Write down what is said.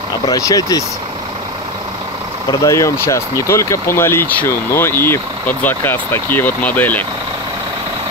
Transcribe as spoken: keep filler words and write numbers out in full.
Обращайтесь. Продаем сейчас не только по наличию, но и под заказ такие вот модели.